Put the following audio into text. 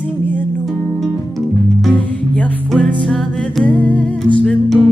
Invierno y a fuerza de desventura.